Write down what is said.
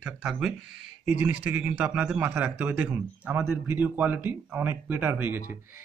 থাকবে। এই জিনিসটাকে কিন্তু আপনাদের মাথায় রাখতে হবে। দেখুন, আমাদের ভিডিও কোয়ালিটি অনেক বেটার হয়ে গেছে।